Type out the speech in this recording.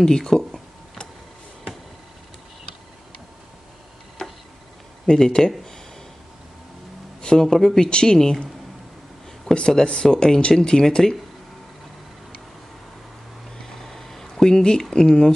Dico, vedete? Sono proprio piccini. Questo adesso è in centimetri, quindi non